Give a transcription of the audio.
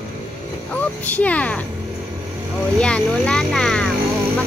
Opsya. O, yan. Wala na. O,